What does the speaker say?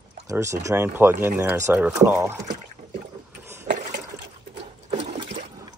There's a drain plug in there, as I recall.